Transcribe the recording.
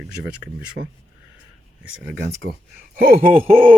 Grzyweczkę mi wyszło. Jest elegancko. Ho, ho, ho!